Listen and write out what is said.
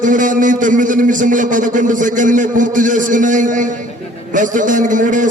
దూరాన్ని 9 నిమిషముల 11 సెకండ్లు పూర్తి చేసుకున్నాయి. ప్రస్తుతానికి మూడవ.